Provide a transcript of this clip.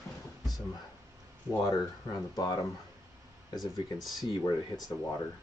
Some water around the bottom, as if we can see where it hits the water.